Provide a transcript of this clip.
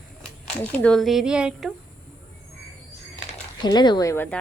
দেখি দোল দিয়ে দিয়ে আর একটু ফেলে দেবো এবার।